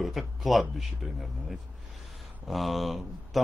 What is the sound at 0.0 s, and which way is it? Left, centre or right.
Speech, centre.